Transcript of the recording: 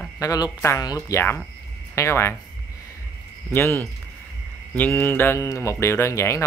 Nó có lúc tăng lúc giảm hay các bạn. Nhưng một điều đơn giản thôi.